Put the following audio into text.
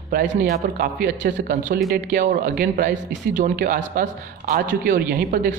Price ने यहाँ पर काफ़ी अच्छे से कंसोलिडेट किया और अगेन प्राइस इसी जोन के आसपास आ चुकी है। और यहीं पर देख